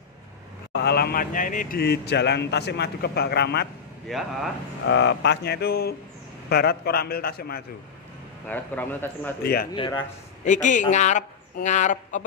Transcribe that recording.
Alamatnya ini di Jalan Tasikmadu Kebak Kramat. Ya. Pasnya itu barat Koramil Tasikmadu. Barat Koramil Tasikmadu. Iya, daerah iki ngarep apa?